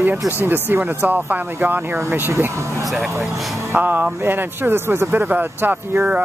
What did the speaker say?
Be interesting to see when it's all finally gone here in Michigan. Exactly. And I'm sure this was a bit of a tough year.